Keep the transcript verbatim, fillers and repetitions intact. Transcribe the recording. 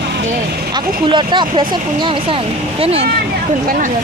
Nggih. Aku gula tok, berasnya punya wisan. Kene, ben penak.